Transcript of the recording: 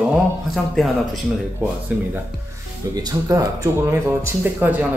화장대 하나 두시면 될 것 같습니다. 여기 창가 앞쪽으로 해서 침대까지 하나.